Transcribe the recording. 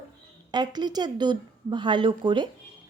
1 litre দুধ ভালো করে।